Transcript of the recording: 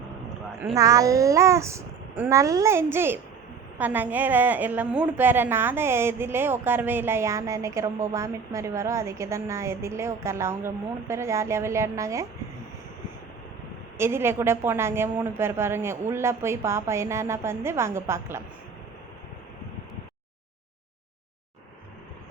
நல்லா நல்லா என்ஜாய் பண்ணாங்க. எல்லாம் மூணு பேரை. நான் தான் எதிலே உட்காரவே இல்லை. யானை எனக்கு ரொம்ப வாமிட் மாதிரி வரும், அதுக்கு தான் நான் எதிலே உட்காரல. அவங்க மூணு பேரும் ஜாலியாக விளையாடினாங்க. எதிலே கூட போனாங்க மூணு பேர். பாருங்கள், உள்ளே போய் பாப்பா என்னென்ன வந்து வாங்க பார்க்கலாம்.